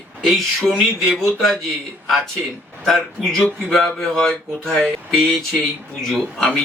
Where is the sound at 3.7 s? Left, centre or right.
Centre.